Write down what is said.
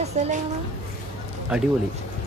അടിപൊളി.